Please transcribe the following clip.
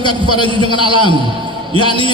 Kepada junjungan alam, yakni.